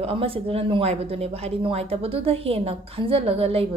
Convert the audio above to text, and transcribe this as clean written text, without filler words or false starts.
ꯑꯃꯁꯤꯗꯅ ꯅꯨꯡꯉꯥꯏꯕꯗꯨꯅꯦꯕ, ꯍꯥꯏꯗꯤ ꯅꯨꯡꯉꯥꯏꯇꯕꯗꯨꯗ ꯍꯦꯟꯅ ꯈꯟꯖꯜꯂꯒ ꯂꯩꯕ꯫